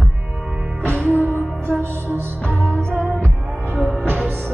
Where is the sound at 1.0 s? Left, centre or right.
Right.